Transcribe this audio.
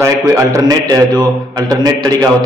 है कोई अल्टरनेट, जो अल्टरनेट तरीका होता।